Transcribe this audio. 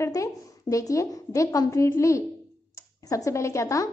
थे? देखिए, they completely, सबसे पहले क्या था?